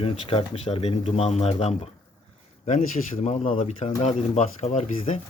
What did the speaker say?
Çıkartmışlar, benim dumanlardan bu. Ben de şaşırdım, Allah Allah, bir tane daha dedim baska var bizde.